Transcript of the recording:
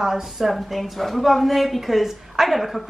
Has some things about rhubarb in there because I've never cooked.